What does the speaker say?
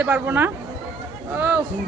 পারবো না। ও।